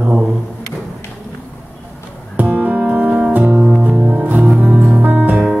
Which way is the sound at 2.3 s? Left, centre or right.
Right.